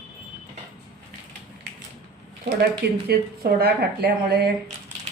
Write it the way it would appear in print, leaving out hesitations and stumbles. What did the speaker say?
थोडं किंचित सोडा घातल्यामुळे.